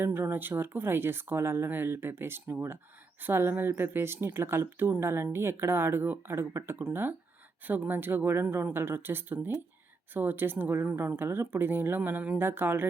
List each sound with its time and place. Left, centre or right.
0.0 s speech: right
6.7 s speech: right
12.4 s speech: right